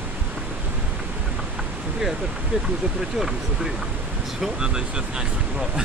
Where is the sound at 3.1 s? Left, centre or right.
Centre.